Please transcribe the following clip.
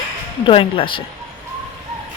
Drawing ক্লাসে।